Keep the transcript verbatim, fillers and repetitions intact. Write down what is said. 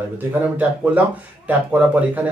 আসবে। তো এখানে আমি ট্যাপ করলাম, ট্যাপ করার পর এখানে।